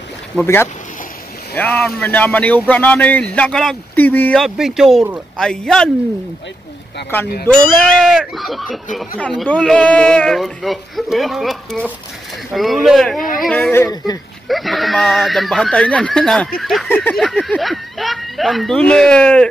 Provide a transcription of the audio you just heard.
Mabigat? Ayan, minamaniobra na ni Lagalag TV Adventure. Ayan! Kandule! Kandule! Kandule! Eh, baka madambahan tayo niyan. Kandule!